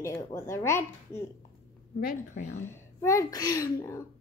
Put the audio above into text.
Do it with a red crayon. Red crayon now.